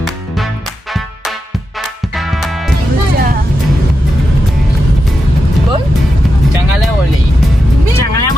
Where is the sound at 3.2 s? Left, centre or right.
Right.